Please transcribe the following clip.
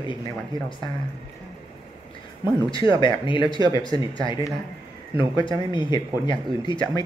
เองในวันที่เราสร้าง เมื่อหนูเชื่อแบบนี้แล้วเชื่อแบบสนิทใจด้วยนะ หนูก็จะไม่มีเหตุผลอย่างอื่นที่จะไม่